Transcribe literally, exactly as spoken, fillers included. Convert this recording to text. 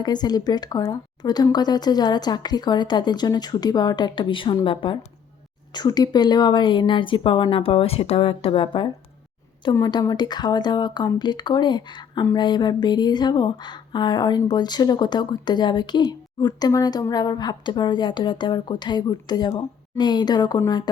Celebrate করা। প্রথম কথা হচ্ছে, যারা চাকরি করে তাদের জন্য ছুটি পাওয়াটা একটা ভীষণ ব্যাপার। ছুটি পেলেও আবার এনার্জি পাওয়া না পাওয়া সেটাও একটা ব্যাপার। তো মোটামুটি খাওয়া দাওয়া কমপ্লিট করে আমরা এবার বেরিয়ে যাব। আর অরিন বলছিল কোথাও ঘুরতে যাবে কি? ঘুরতে মানে তোমরা আবার ভাবতে পারো যে এত রাতে আবার কোথায় ঘুরতে যাব। মানে এই ধরো কোনো একটা।